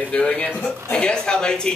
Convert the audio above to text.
Doing it. And guess how they teach?